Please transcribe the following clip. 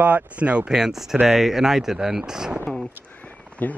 Bought snow pants today and I didn't. Oh. Yeah.